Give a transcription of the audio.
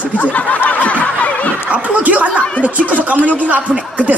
그지? 아픈 거 기억 안 나. 근데 집구석 가면 여기가 아프네. 그때.